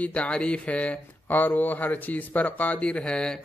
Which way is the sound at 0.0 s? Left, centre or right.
Left.